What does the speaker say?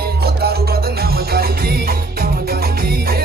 اوہ دارو بدنام کردی۔